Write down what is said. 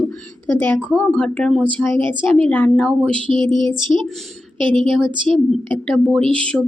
তো দেখো ঘরটার মোছা হয়ে গেছে, আমি রান্নাও বসিয়ে দিয়েছি। এদিকে হচ্ছে একটা বড়ির সবজি।